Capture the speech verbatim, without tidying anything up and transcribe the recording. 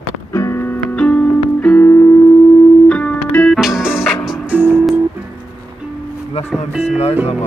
Lass mal ein bisschen leiser machen.